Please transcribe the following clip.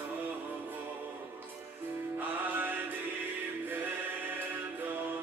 Of all. I depend on.